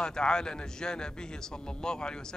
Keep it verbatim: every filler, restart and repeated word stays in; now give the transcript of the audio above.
تعالى نجانا به صلى الله عليه وسلم.